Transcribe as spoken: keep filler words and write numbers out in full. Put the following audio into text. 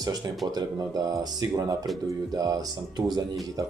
Sve što im je potrebno, da sigurno napreduju, da sam tu za njih i tako.